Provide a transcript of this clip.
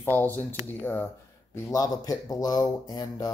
Falls into the lava pit below, and